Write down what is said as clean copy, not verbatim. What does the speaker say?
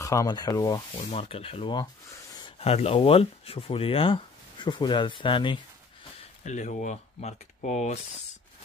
الخامة الحلوة والماركة الحلوة. هذا الأول شوفوا لي إياه، شوفوا لي هذا الثاني اللي هو ماركة بوس.